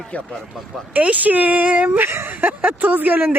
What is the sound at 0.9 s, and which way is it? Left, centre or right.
Speech, right.